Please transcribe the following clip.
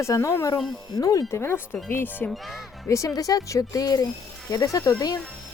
За номером 098 84 51.